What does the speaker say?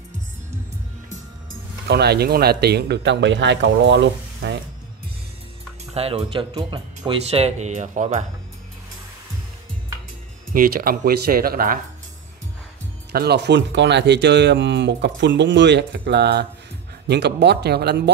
Con này, những con này tiện được trang bị hai cầu loa luôn. Đấy. Thái độ treo chuốt này, QC thì khỏi bàn. Nghi chất âm QC rất đã. Đánh loa full, con này thì chơi một cặp full 40 hoặc là những cặp bot nha, đánh bot.